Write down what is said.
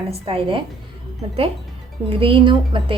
ಕಾಣಿಸ್ತಾ ಇದೆ. ಮತ್ತು ಗ್ರೀನು ಮತ್ತು.